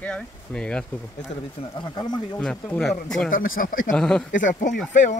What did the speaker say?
Me llegas, pupo. Este le dice, arrancarlo más y yo una pura cola. Esa vaina. Ese arpón bien feo.